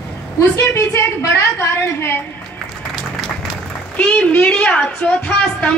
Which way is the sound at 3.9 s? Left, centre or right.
Centre.